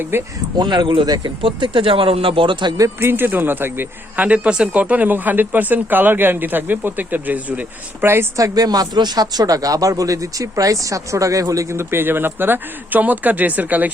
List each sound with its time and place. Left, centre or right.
0.1 s a man's voice: right
0.5 s speech: right
3.0 s a man's voice: right
8.4 s speech: right